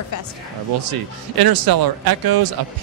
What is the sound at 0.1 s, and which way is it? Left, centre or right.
Speech, left.